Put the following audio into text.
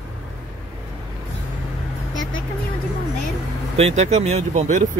Tem até caminhão de bombeiro. Tem até caminhão de bombeiro, filho.